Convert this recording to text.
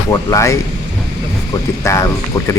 กดไลค์ กดติดตาม กดกระดิ่ง